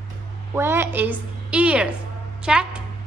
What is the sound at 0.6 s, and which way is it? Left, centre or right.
A woman's voice, centre.